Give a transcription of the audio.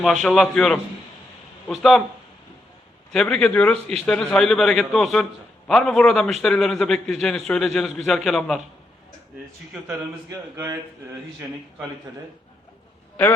Maşallah diyorum. Ustam, tebrik ediyoruz. İşleriniz hayırlı bereketli olsun. Var mı burada müşterilerinize bekleyeceğiniz, söyleyeceğiniz güzel kelamlar? Çiğ köftelerimiz gayet hijyenik, kaliteli. Evet.